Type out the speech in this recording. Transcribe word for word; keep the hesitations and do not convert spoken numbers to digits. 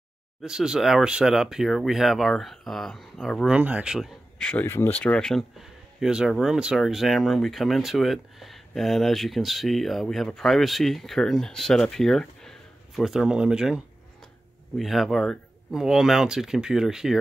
This is our setup here. We have our, uh, our room. Actually, show you from this direction. Here's our room. It's our exam room. We come into it, and as you can see, uh, we have a privacy curtain set up here for thermal imaging. We have our wall-mounted computer here.